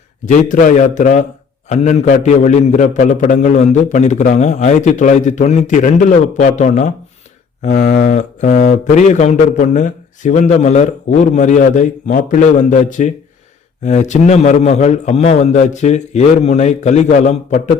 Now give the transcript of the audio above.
ஜெய்த்ரா யாத்ரா, அண்ணன் காட்டிய வழிங்கிற பல படங்கள் வந்து பண்ணியிருக்கிறாங்க. 1992 பார்த்தோன்னா பெரிய கவுண்டர் பொண்ணு, சிவந்த மலர், ஊர் மரியாதை, மாப்பிள்ளை வந்தாச்சு, சின்ன மருமகள், அம்மா வந்தாச்சு, ஏர்முனை, கலிகாலம், பட்ட.